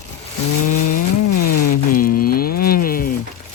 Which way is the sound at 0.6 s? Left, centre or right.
Left.